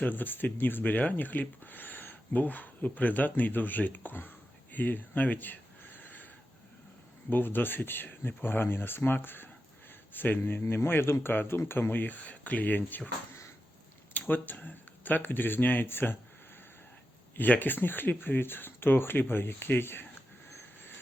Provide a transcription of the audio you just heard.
20 днів зберігання хліб був придатний до вжитку. І навіть був досить непоганий на смак. Це не моя думка, а думка моїх клієнтів. От так відрізняється якісний хліб від того хліба, який